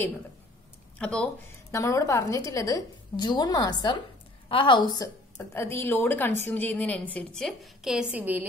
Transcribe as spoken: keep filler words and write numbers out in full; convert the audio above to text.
ചെയ്യുന്നത്. അപ്പോൾ നമ്മളോട് പറഞ്ഞിട്ടുള്ളത് ജൂൺ മാസം ആ ഹൗസ് അത് ഈ load consume ചെയ്യുന്നതിനനുസരിച്ച് K S E ബിയിൽ.